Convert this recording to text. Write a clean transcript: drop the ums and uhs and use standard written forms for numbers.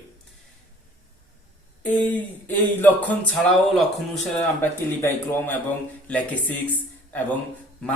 এই লক্ষণ ছাড়াও লক্ষণ অনুসারে আমরা কেলিবাইক্রম এবং ল্যাকেসিক্স এবং